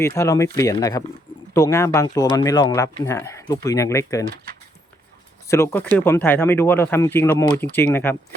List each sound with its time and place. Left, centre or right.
0.0 s speech: centre
5.5 s speech: centre